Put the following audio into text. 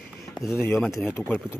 Esto te ayuda a mantener tu cuerpo y tu